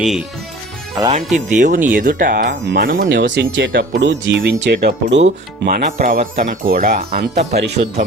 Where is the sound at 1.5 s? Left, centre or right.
Right.